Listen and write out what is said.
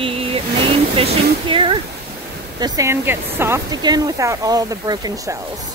The main fishing pier, the sand gets soft again without all the broken shells.